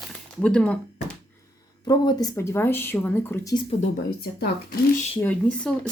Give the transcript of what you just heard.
Будемо пробувати, сподіваюся, що вони круті, сподобаються. Так, і ще одні.